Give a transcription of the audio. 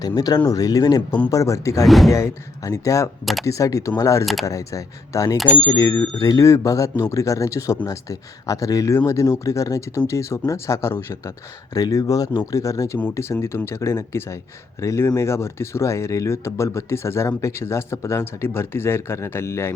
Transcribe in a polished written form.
मित्रांनो, रेल्वेने बंपर भरती काढलेली आहे आणि त्या भरतीसाठी तुम्हाला अर्ज करायचा आहे. तर अनेकांचे रेल्वे विभागात नोकरी करण्याचे स्वप्न असते. आता रेल्वेमध्ये नोकरी करण्याचे तुमचे स्वप्न साकार होऊ शकतात. रेल्वे विभागात नोकरी करण्याची मोठी संधी तुमच्याकडे नक्कीच आहे. रेल्वे मेगा भरती सुरू आहे. रेल्वे तब्बल 32,000पेक्षा जास्त पदांसाठी भरती जाहीर करण्यात आलेली आहे.